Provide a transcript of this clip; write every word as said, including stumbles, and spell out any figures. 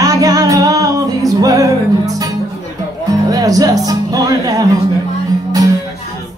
I got all these words, they're just pouring down.